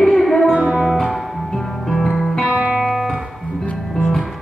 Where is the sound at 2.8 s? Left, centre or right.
Centre.